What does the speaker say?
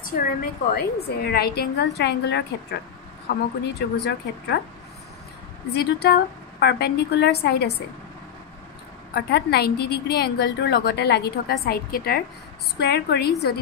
থিয়ৰেমে কয় যে right angle ট্ৰায়েংগলৰ ক্ষেত্ৰত, সমকোণী ত্ৰিভুজৰ ক্ষেত্ৰত যি দুটা পাৰপেণ্ডিকুলাৰ ছাইড আছে, অৰ্থাৎ 90 ডিগ্ৰী এংগলটোৰ লগতে লাগি থকা ছাইডকেইটাৰ স্কুৱেৰ কৰি যদি।